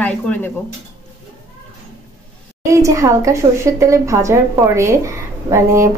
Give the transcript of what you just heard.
Fry করে নেব। এই যে হালকা সর্ষের তেলে ভাজার পরে মানে।